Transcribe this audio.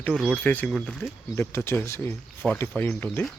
Road facing ఉంటుంది. Depth వచ్చేసి 45 ఉంటుంది.